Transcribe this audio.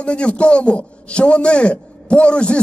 В тому, що вони поруч зі